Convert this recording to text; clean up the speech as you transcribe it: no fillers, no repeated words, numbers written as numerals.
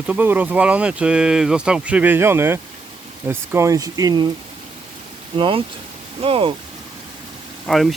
To był rozwalony, czy został przywieziony skądś inąd? No, ale mi